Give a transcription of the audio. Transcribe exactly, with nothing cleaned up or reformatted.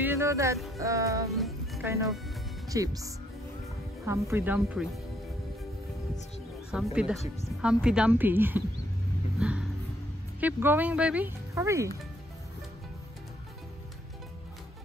Do you know that um, kind of chips? Humpty Dumpty. Humpty Humpty Dumpty. Keep going, baby. Hurry.